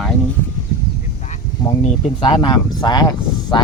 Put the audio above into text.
ายนี้ หมองนี้เป็นสาน้ำสา